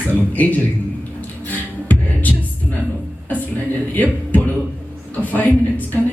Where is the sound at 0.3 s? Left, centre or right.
Left.